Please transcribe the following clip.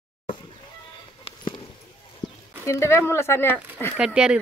கிண்டவே முடியல சனியா. கட்டியா இருக்குது.